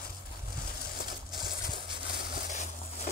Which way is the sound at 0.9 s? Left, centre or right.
Left.